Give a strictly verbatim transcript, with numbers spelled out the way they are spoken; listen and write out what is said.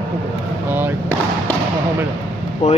はい。褒める。